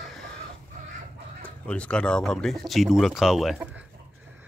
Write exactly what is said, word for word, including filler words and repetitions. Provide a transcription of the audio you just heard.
और इसका नाम हमने चीनू रखा हुआ है।